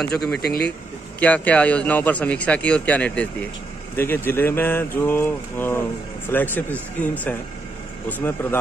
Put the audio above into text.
सरपंचों की मीटिंग ली, क्या क्या योजनाओं पर समीक्षा की और क्या निर्देश दिए? देखिए, जिले में जो फ्लैगशिप स्कीम्स हैं उसमें प्रधान।